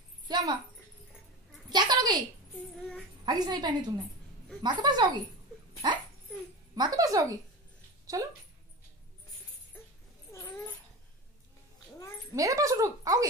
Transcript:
क्या माँ क्या करोगी? हगीज नहीं पहनी तुमने, माँ के पास जाओगी? हैं? माँ के पास जाओगी? चलो मेरे पास उठो, आओगी?